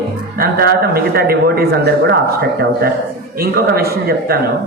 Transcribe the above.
దాని తర్వాత మిగతా డివోటీస్ అందరు కూడా అబ్స్ట్రక్ట్ అవుతారు. ఇంకొక విషయం చెప్తాను.